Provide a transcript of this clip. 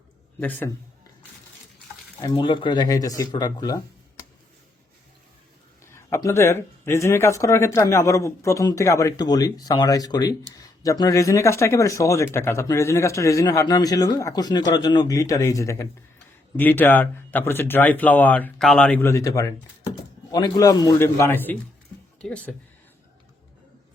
দেখছেন, আমি মূল্য করে দেখাইতেছি প্রোডাক্টগুলো। আপনাদের রেজিনের কাজ করার ক্ষেত্রে আমি আবারও প্রথম থেকে আবার একটু বলি, সামারাইজ করি যে আপনার রেজিনের কাজটা একেবারে সহজ একটা কাজ। আপনার রেজিনের কাজটা রেজিনের হার্ডনার মিশিয়ে নেবে, আকর্ষণীয় করার জন্য গ্লিটার, এই যে দেখেন গ্লিটার, তারপর হচ্ছে dry flower, colour, এগুলো দিতে পারেন। অনেকগুলো মোল্ড বানাইছি, ঠিক আছে।